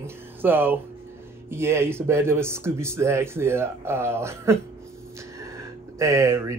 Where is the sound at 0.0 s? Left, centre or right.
Centre.